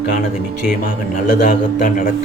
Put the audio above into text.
நிச்சயமாக நல்லதாகத்தான் நடக்க.